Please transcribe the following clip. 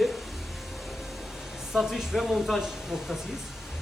Satış ve montaj noktasıyız.